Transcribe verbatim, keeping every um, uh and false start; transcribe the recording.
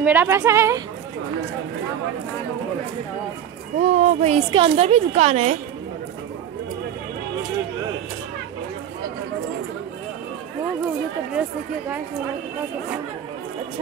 मेरा पैसा है। ओ भाई इसके अंदर भी दुकान है। वो भी उधर का ड्रेस देखिए गाइस, उन लोगों का कितना अच्छा।